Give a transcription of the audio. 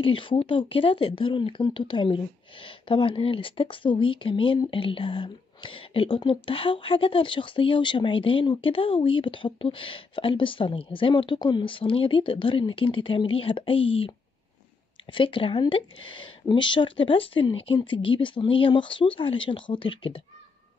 الفوطه وكده تقدروا انكم انتوا تعملوه. طبعا هنا ال sticks وكمان القطن بتاعها وحاجاتها الشخصية وشمعدان وكده، وبتحطه في قلب الصينية. زي ما قلت لكم ان الصينية دي تقدري انك انت تعمليها باي فكرة عندك، مش شرط بس انك انت تجيبي صينية مخصوص علشان خاطر كده.